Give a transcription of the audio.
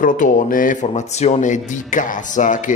Crotone, formazione di casa che